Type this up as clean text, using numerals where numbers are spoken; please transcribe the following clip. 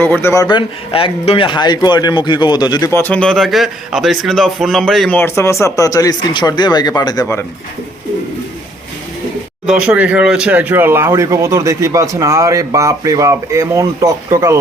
করতে পারবেন। একদমই হাই কোয়ালিটির মুখী কবুতর। যদি পছন্দ হয়ে থাকে আপনার স্ক্রিনে দেওয়া ফোন নাম্বারে এই হোয়াটসঅ্যাপ আছে, আপনারা চাইলে স্ক্রিনশট দিয়ে ভাইকে পাঠাতে পারেন। দর্শক, এখানে রয়েছে একজোড়া লাহোরি কবুতর, দেখতেই পাচ্ছেন। আরে বাপ রে বাপ, এমন টকটকা।